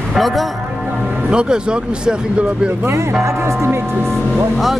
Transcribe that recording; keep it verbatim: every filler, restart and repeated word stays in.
נוגה? נוגה, זו הכנסייה הכי גדולה ביוון? כן, אגיוס דימיטריס. אה,